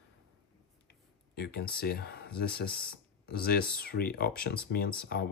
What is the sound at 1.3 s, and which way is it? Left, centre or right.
Speech, left.